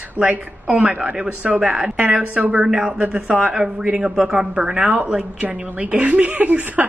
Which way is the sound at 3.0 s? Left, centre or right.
Right.